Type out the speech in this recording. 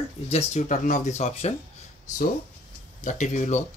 Just you turn off this option, so the TV will work.